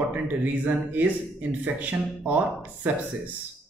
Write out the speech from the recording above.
Important reason is infection or sepsis.